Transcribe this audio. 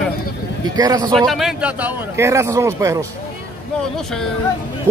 ¿Y qué raza son los, hasta ahora? ¿Qué raza son los perros? No, no sé.